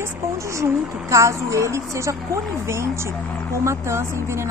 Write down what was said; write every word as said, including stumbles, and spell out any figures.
Responde junto, caso ele seja conivente com matança e envenenamento.